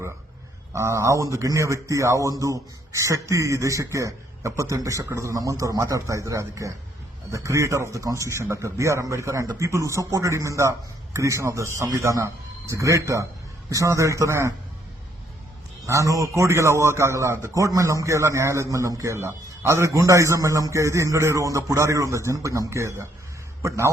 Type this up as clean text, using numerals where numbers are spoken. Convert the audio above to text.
ಆ ಒಂದು ಗಣ್ಯ ವ್ಯಕ್ತಿ, ಆ ಒಂದು ಶಕ್ತಿ ಈ ದೇಶಕ್ಕೆ 78 ವರ್ಷ ಕಳೆದ್ರು ನಮ್ಮಂತವ್ರು ಮಾತಾಡ್ತಾ ಇದ್ರೆ ಅದಕ್ಕೆ the creator of the Constitution, Doctor B.R. Ambedkar, and the people who supported him in the creation of the ಸಂವಿಧಾನ. It's great. Vishwanath ಹೇಳ್ತಾನೆ, ನಾನು ಕೋರ್ಟ್ಗೆಲ್ಲ ಹೋಗಕ್ಕಾಗಲ್ಲ ಅಂತ. ಕೋರ್ಟ್ ಮೇಲೆ ನಂಬಿಕೆ ಇಲ್ಲ, ನ್ಯಾಯಾಲಯದ ಮೇಲೆ ನಂಬಿಕೆ ಇಲ್ಲ. ಆದ್ರೆ ಗೂಂಡಾಯಿಸಮ್ ಮೇಲೆ ನಂಬಿಕೆ ಇದೆ, ಹಿಂದ್ಗಡೆ ಇರುವ ಒಂದು ಪುಡಾರಿಗಳು, ಒಂದು ಜನಕ್ಕೆ ನಂಬಿಕೆ ಇದೆ. ಬಟ್ ನಾವು.